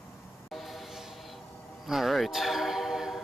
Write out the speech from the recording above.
Alright.